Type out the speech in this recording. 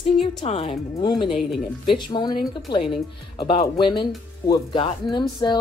Your time ruminating and bitch moaning and complaining about women who have gotten themselves.